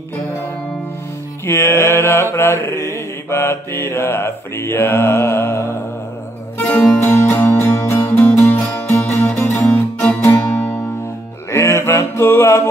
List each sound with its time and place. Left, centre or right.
1.4 s mantra: left
6.6 s music: left
11.5 s a sound: left